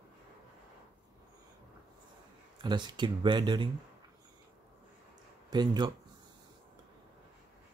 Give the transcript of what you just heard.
Ada sikit weathering, paint job.